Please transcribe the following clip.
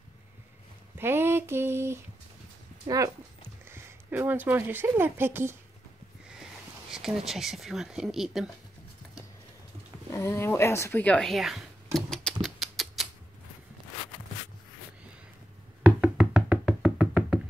Peggy. No. Everyone's more here. Hello, Peggy. She's going to chase everyone and eat them. And then what else have we got here?